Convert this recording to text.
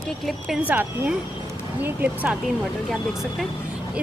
की clip pins आती हैं, ये क्लिप्स आती हैं इन्वर्टर की, आप देख सकते हैं।